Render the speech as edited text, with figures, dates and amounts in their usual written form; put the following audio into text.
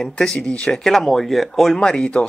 Si dice che la moglie o il marito